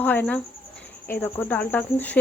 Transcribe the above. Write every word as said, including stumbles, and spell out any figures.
হয় না। এই দেখো ডালটা কিন্তু।